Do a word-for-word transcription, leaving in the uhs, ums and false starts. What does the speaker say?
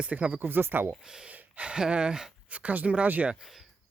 Z tych nawyków zostało. E, w każdym razie.